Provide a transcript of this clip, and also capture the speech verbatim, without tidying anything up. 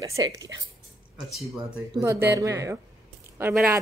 Set किया। अच्छी बात है, बहुत देर में आयो और मेरा।